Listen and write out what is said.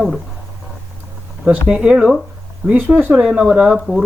ಅವರು. ಪ್ರಶ್ನೆ 7, ವಿಶ್ವೇಶ್ವರಯ್ಯನವರ ಪೂರ್ವ.